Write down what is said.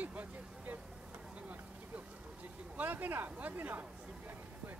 无要紧啦，无要紧啦。